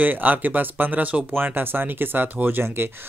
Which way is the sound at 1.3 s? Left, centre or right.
Right.